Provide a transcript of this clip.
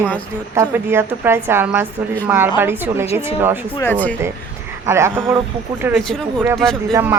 তারপর দিদা তো প্রায় 4 মাস ধরে মার বাড়ি চলে গেছিলো অসুস্থ হতে। আর এত বড় পুকুরটা রয়েছে, পুকুরে আবার দিদা।